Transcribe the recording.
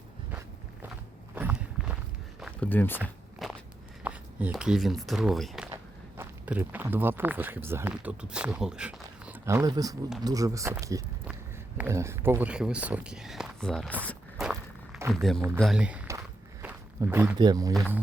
Подивимося, який він здоровий. Два поверхи взагалі-то тут всього лиш. Але дуже високі. Поверхи високі. Зараз йдемо далі. Обійдемо його.